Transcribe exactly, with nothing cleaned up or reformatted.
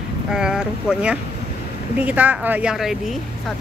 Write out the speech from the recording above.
Uh, rukonya. Ini kita uh, yang ready.